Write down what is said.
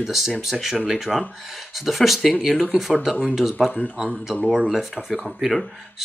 The same section later on. So the first thing, you're looking for the Windows button on the lower left of your computer.